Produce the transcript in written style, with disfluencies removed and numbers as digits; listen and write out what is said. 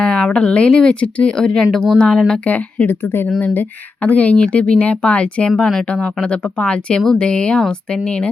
അവിടെ ഉള്ളതിൽ വെച്ചിട്ട് ഒരു 2, 3, 4 എണ്ണമൊക്കെ എടുത്ത് തരുന്നുണ്ട്. അത് കഴിഞ്ഞിട്ട് പിന്നെ പാൽച്ചേമ്പാണ് കേട്ടോ നോക്കണത്. അപ്പോൾ പാൽച്ചേമ്പും ഇതേ അവസ്ഥ തന്നെയാണ്.